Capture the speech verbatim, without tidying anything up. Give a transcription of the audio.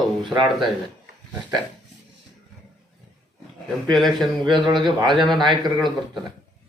ಉಸಿರಾಡ್ತಾ ಇದೆ ಅಷ್ಟೇ. M P election ಮುಗಿಯೋದ್ರೊಳಗೆ ಭಾಳ ಜನ ನಾಯಕರುಗಳು ಬರ್ತಾರೆ.